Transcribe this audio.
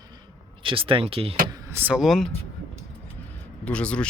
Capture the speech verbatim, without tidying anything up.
Чистенький салон. Дуже зручно.